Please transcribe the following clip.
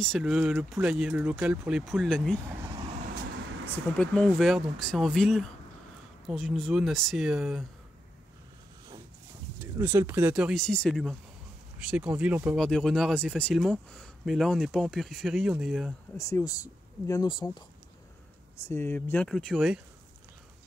C'est le poulailler, le local pour les poules la nuit. C'est complètement ouvert, donc c'est en ville, dans une zone assez... Le seul prédateur ici, c'est l'humain. Je sais qu'en ville, on peut avoir des renards assez facilement, mais là, on n'est pas en périphérie, on est assez bien au centre. C'est bien clôturé.